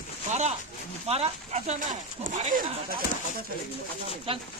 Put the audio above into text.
मारा मारा, ऐसा ना है, मारेगा ना। चल।